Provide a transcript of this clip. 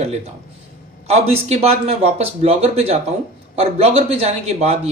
कर लेता हूँ। अब इसके बाद मैं वापस ब्लॉगर पे जाता हूँ और ब्लॉगर पे जाने के बाद।